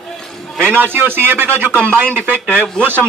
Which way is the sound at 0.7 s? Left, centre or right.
Right.